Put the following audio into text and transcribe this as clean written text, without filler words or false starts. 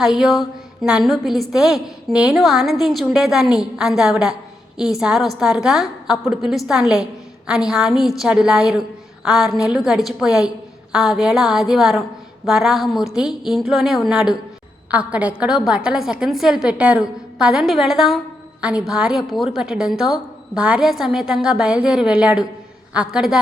అయ్యో, నన్ను పిలిస్తే నేను ఆనందించి ఉండేదాన్ని అందావిడ. ఈసారి వస్తారుగా, అప్పుడు పిలుస్తాన్లే అని హామీ ఇచ్చాడు లాయరు. 6 నెలలు గడిచిపోయాయి. ఆ వేళ ఆదివారం. వరాహమూర్తి ఇంట్లోనే ఉన్నాడు. అక్కడెక్కడో బట్టల సెకండ్ సేల్ పెట్టారు, పదండి వెళదాం అని భార్య పోరు పెట్టడంతో భార్యా సమేతంగా బయలుదేరి వెళ్ళాడు. అక్కడి.